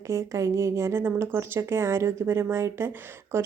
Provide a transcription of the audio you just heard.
കഴിഞ്ഞ് കഴിഞ്ഞാൽ നമ്മൾ കുറച്ചൊക്കെ ആരോഗ്യപരമായിട്ട്.